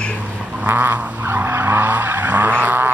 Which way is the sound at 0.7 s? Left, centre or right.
Right.